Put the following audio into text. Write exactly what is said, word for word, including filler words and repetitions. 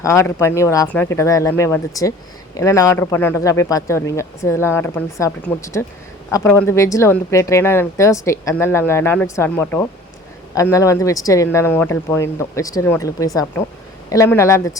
Order பண்ணி ஒரு half an hour கிட்ட தான் எல்லாமே வந்துச்சு. என்னென்ன ஆர்டர் பண்ணுன்றது அப்படியே பார்த்து வருவீங்க. ஸோ இதெல்லாம் ஆர்டர் பண்ணி சாப்பிட்டுட்டு முடிச்சுட்டு அப்புறம் வந்து வெஜ்ஜில் வந்து பிளேட், ஏன்னா எனக்கு தேர்ஸ்டே, அதனால நாங்கள் நான்வெஜ் சாப்பிட மாட்டோம். அதனால வந்து வெஜிடேரியன் தான் நம்ம ஹோட்டல் போயிருந்தோம். வெஜிடேரியன் ஹோட்டலுக்கு போய் சாப்பிட்டோம். எல்லாமே நல்லா இருந்துச்சு.